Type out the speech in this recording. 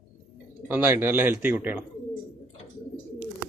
നന്നായിട്ട് നല്ല ഹെൽത്തി കുട്ടികളാണ്.